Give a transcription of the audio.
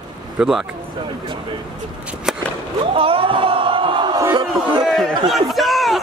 Good luck.